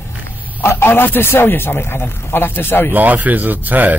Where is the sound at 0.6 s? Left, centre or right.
Left.